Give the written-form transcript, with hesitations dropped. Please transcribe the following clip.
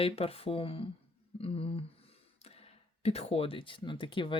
Цей парфум підходить на такі.